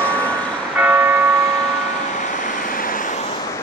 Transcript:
(no speech)